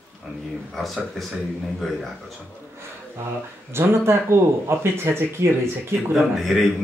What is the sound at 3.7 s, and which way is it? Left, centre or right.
Speech, right.